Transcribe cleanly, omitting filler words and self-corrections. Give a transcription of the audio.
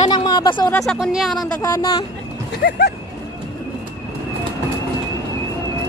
Yan ang mga basura sa kunyang ng daghana.